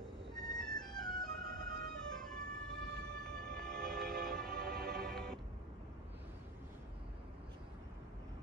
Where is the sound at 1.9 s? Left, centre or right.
Centre.